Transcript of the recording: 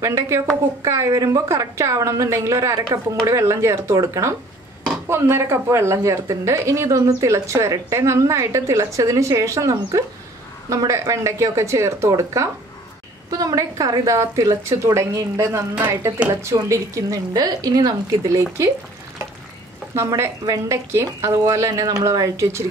വെണ്ടയ്ക്കൊക്കെ കുക്കായി വരുമ്പോൾ കറക്റ്റ് ആവണം എന്നുണ്ടെങ്കിൽ ഒരു അര കപ്പും കൂടി വെള്ളം ചേർത്ത് കൊടുക്കണം. 1.5 കപ്പ് വെള്ളം ചേർത്തിട്ടുണ്ട്. ഇനി ഇതൊന്ന് തിളച്ച് വരട്ടെ. നന്നായിട്ട് തിളച്ചതിന് ശേഷം നമുക്ക് നമ്മുടെ വെണ്ടയ്ക്കൊക്കെ ചേർത്ത് കൊടുക്കാം. ഇപ്പോൾ നമ്മുടെ കറി ഇതാ തിളച്ച് തുടങ്ങിയിട്ടുണ്ട്. നന്നായിട്ട് തിളച്ചുകൊണ്ടിരിക്കുന്നുണ്ട്. ഇനി നമുക്കിതിലേക്ക് നമ്മുടെ വെണ്ടയ്ക്കയും അതുപോലെ തന്നെ നമ്മൾ വഴറ്റി വെച്ചിരിക്കുന്ന